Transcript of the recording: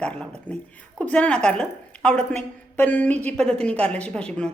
कारलं आवडत नाही. खूप जणांना कारलं आवडत नाही, पण मी जी पद्धतीने कारल्याची भाजी बनवते.